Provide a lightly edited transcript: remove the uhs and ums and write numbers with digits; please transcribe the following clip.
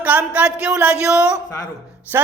કામકાજ કેવું લાગ્યું? સારું.